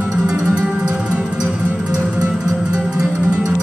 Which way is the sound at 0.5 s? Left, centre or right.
Right.